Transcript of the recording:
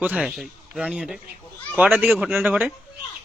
কোথায়? রানীহাটে। কটার দিকে ঘটনাটা ঘটে?